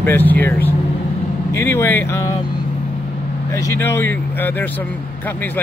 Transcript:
Best years. Anyway, as you know, there's some companies like